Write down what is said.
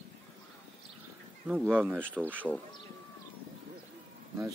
Ну, главное, что ушел.